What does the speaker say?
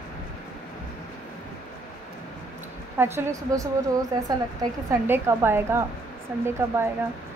Actually सुबह सुबह रोज़ ऐसा लगता है कि संडे कब आएगा, संडे कब आएगा।